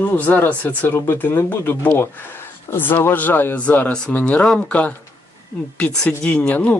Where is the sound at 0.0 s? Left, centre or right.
Left.